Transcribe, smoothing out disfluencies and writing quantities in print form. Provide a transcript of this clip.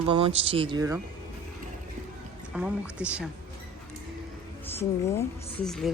Balon çiçeği diyorum. Ama muhteşem. Şimdi sizlere